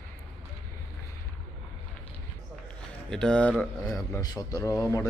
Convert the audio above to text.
এটার আপনার 17 মডেল।